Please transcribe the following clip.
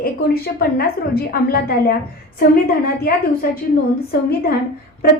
1950 रोजी अंमलात आल्या. संविधानात या दिवसाची नोंद संविधान.